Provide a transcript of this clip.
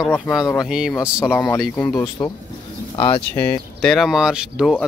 रहमानिर्रहीम। अस्सलाम वालेकुम दोस्तों, आज है 13 मार्च।